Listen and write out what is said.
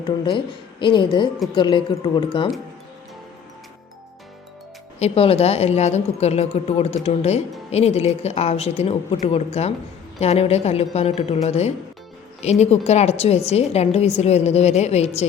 ഇനി ഇത് കുക്കറിലേക്ക് ഇട്ട് കൊടുക്കാം. ഇപ്പോൾ ഇതാ എല്ലാതും കുക്കറിലേക്ക് ഇട്ട് കൊടുത്തിട്ടുണ്ട്. ഇനി ഇതിലേക്ക് ആവശ്യത്തിന് ഉപ്പിട്ട് കൊടുക്കാം. ഞാനിവിടെ കല്ലുപ്പാണ് ഇട്ടിട്ടുള്ളത്. ഇനി കുക്കർ അടച്ചു വെച്ച് 2 വിസിൽ വരുന്നത് വരെ വെയിറ്റ് ചെയ്യാം.